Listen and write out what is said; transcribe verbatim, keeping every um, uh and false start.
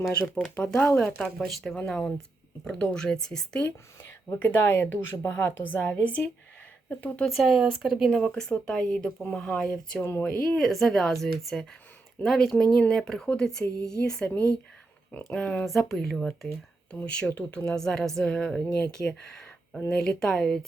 Майже повпадали, а так, бачите, вона он продовжує цвісти, викидає дуже багато зав'язі. Тут оця аскорбінова кислота їй допомагає в цьому і зав'язується. Навіть мені не приходиться її самій запилювати, тому що тут у нас зараз ніякі не літають.